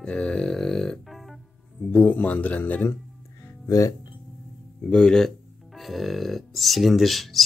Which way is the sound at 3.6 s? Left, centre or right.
Left.